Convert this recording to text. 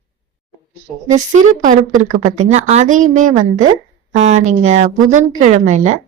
இந்த சிறு பருப்பு இருக்கு பார்த்தீங்களா, அதையுமே வந்து நீங்க புதன்கிழமையில